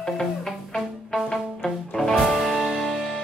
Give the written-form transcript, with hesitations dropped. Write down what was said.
(no speech)